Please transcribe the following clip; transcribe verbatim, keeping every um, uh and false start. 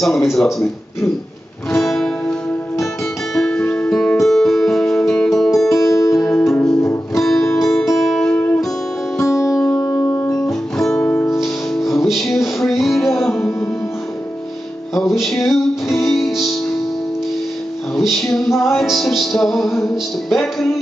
Song that means a lot to me. I wish you freedom, I wish you peace, I wish you nights of stars to beckon.